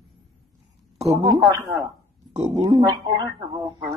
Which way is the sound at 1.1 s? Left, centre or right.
Centre.